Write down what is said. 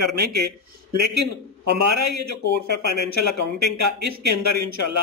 करने के, लेकिन हमारा ये जो कोर्स है फाइनेंशियल अकाउंटिंग का, इसके अंदर इंशाल्लाह।